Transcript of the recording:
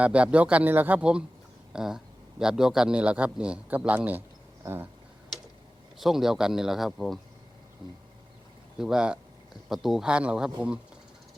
แบบเดียวกันนี่แหละครับผม แบบเดียวกันนี่แหละครับนี่กับหลังนี่ ทรงเดียวกันนี่แหละครับผม คือว่าประตูผ่านเราครับผม